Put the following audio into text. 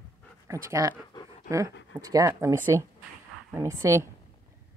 What you got? Huh? What you got? Let me see. Let me see.